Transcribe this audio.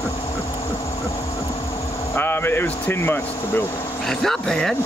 It was 10 months to build it. That's not bad.